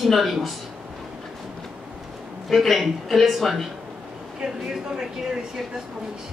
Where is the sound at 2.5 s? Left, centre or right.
Centre.